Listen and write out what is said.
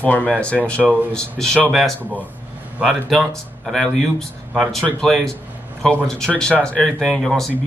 Format, same show. It's show basketball. A lot of dunks, a lot of alley-oops, a lot of trick plays, a whole bunch of trick shots, everything. You're gonna see.